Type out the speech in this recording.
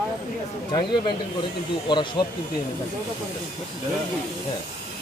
Jahangir maintain করে, কিন্তু ওরা সব কিন্তু এনে। হ্যাঁ।